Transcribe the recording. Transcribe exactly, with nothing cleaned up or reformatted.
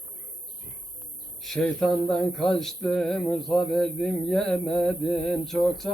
Şeytandan kaçtım, ırza verdim yemedin, çokça.